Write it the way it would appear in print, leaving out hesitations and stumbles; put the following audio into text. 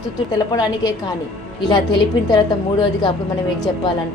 తెలపడానికే కానీ ఇలా తెలిపిన తర్వాత మూడోదిగా అప్పుడు మనం ఏం చెప్పాలంటే.